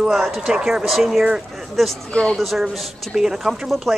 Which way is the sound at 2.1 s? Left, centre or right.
Left.